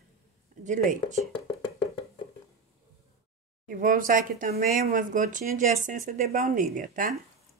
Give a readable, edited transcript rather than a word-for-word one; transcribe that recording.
de leite. E vou usar aqui também umas gotinhas de essência de baunilha, tá?